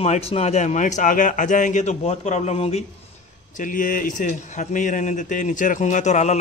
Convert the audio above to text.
Mites ना आ जाए, mites आ जाएंगे तो बहुत प्रॉब्लम होगी। चलिए इसे हाथ में ही रहने देते हैं, नीचे रखूँगा तो राला।